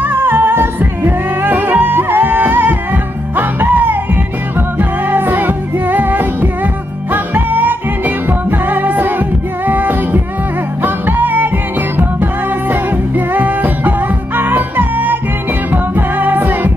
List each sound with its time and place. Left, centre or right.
0.0 s music: right